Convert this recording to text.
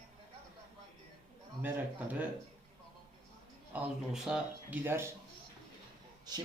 Merakları az da olsa gider.